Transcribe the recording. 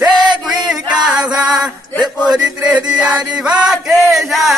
Chego em casa, depois de 3 dias de vaquejar.